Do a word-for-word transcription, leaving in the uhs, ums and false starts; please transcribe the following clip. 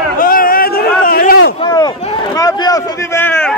Eh, dove vai? Mafioso di merda!